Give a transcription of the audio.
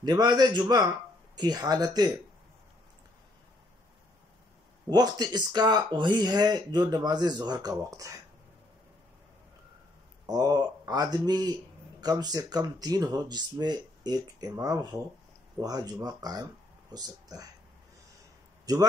नमाज़ जुमा की हालतें, वक्त इसका वही है जो नमाज़ ज़ोहर का वक्त है, और आदमी कम से कम 3 हो जिसमें एक इमाम हो, वहाँ जुमा कायम हो सकता है। जुमा।